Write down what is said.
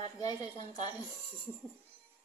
At guys, sa isang kain.